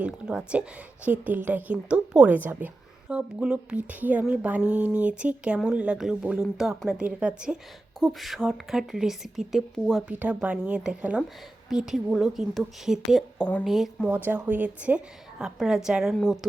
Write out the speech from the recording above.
তেলগুলো আছে সেই তেলটা কিন্তু পড়ে যাবে। সবগুলো পিঠে আমি বানিয়ে নিয়েছি। কেমন লাগলো বলুন তো আপনাদের কাছে? খুব শর্টকাট রেসিপিতে পুয়া পিঠা বানিয়ে দেখালাম। পিঠেগুলো কিন্তু খেতে অনেক মজা হয়েছে। আপনারা যারা নতুন